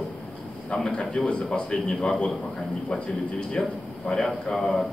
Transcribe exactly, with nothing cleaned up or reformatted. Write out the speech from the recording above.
Там накопилось за последние два года, пока они не платили дивиденд, порядка.